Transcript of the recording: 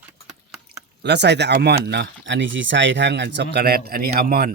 แล้วใส่แต่อัลมอนด์เนาะ อันนี้สิใส่ทั้งอันช็อกโกแลต อันนี้อัลมอนด์